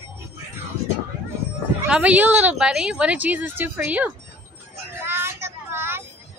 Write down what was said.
How about you, little buddy? What did Jesus do for you?